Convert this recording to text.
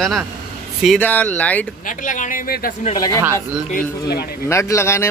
है ना, सीधा लाइट नट लगाने में 10 मिनट लगे। हाँ, नट लगाने।